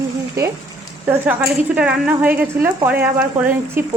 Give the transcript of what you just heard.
তো সকালে কিছুটা রান্না হয়ে গেছিলো, পরে আবার করে নিচ্ছি।